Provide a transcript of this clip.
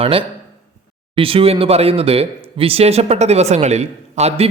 വിഷു എന്ന് പറയുന്നത് വിശേഷപ്പെട്ട ദിവസങ്ങളിൽ.